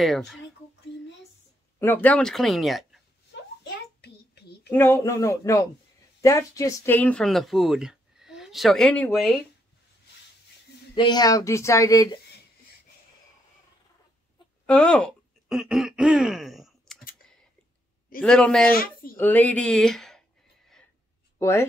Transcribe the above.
Can I go clean this? No, that one's clean yet. Yes, pee, pee, pee. No, no, no, no. That's just stain from the food. So anyway, they have decided. Oh. Little man, lady. What?